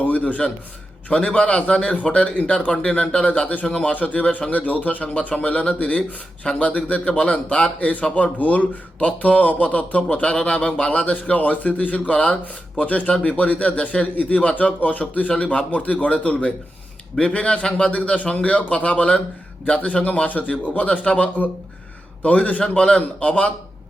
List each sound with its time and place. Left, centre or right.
0.0 s a man's voice: left
14.5 s a man's voice: left